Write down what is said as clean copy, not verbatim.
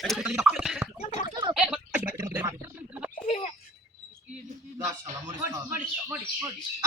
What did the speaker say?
যা শালা, মরিচ খাওয়া।